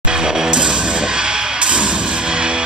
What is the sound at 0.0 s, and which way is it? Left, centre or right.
Music, centre.